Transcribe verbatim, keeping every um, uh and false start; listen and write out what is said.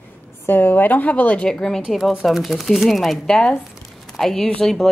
So I don't have a legit grooming table, so I'm just using my desk. I usually blow